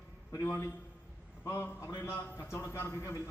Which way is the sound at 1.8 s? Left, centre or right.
Left.